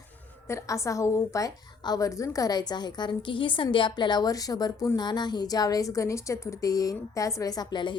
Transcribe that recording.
तर असा हा उपाय आवर्जून करायचा आहे, कारण की ही संधी आपल्याला वर्षभर पुन्हा नाही. ज्यावेळेस गणेश चतुर्थी येईल त्याच वेळेस आपल्याला ही.